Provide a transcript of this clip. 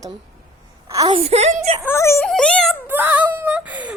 Az önce oynuyordu ama.